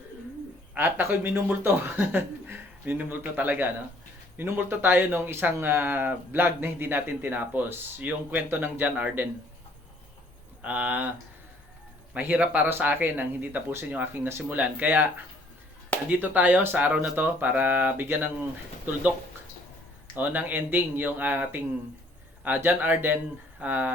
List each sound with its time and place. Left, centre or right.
0.8 s speech: right
10.6 s speech: right
12.1 s speech: right
12.6 s speech: right
14.5 s speech: right
16.1 s speech: right
20.1 s speech: right